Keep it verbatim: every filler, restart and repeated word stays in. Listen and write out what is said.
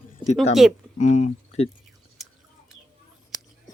ติดตาม มันเจ็บ อืมที่